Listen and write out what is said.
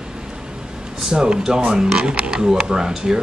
So, Dawn, you grew up around here.